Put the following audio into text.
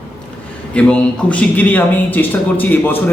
এবং খুব শিগগিরই আমি চেষ্টা করছি এবছরের।